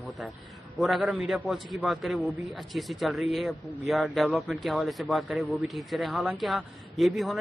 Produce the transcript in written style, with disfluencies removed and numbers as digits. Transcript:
होता है। और अगर हम मीडिया पॉलिसी की बात करें, वो भी अच्छे से चल रही है, या डेवलपमेंट के हवाले से बात करें, वो भी ठीक से रहे। हालांकि हाँ, ये भी होना।